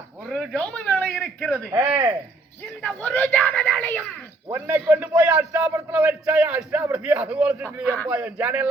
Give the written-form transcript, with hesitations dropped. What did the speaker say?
ஒரு ஜாம வேலை இருக்கிறது. இந்த ஒரு ஜாம வேலையும் உன்னை கொண்டு போய் அஷ்டாபுரத்துல வச்சாய அஷ்டாபுரத்தையும் அது போல செஞ்சிருப்பா என் ஜானையெல்லாம்.